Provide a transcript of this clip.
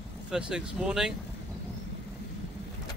First thing this morning.